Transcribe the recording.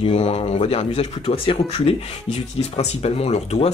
Ils ont, on va dire, un usage plutôt assez reculé. Ils utilisent principalement leurs doigts.